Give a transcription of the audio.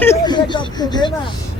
घे ना.